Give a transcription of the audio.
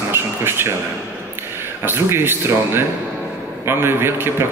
W naszym Kościele. A z drugiej strony mamy wielkie